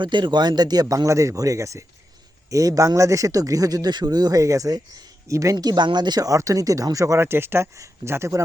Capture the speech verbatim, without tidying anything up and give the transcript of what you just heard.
ভারতের গোয়েন্দা দিয়ে বাংলাদেশ ভরে গেছে। এই বাংলাদেশে তো গৃহযুদ্ধ শুরুই হয়ে গেছে। ইভেন কি বাংলাদেশের অর্থনীতি ধ্বংস করার চেষ্টা, যাতে করে।